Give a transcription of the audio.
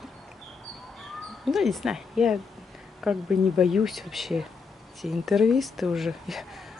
Ну, не знаю, я как бы не боюсь вообще. Эти интервисты уже.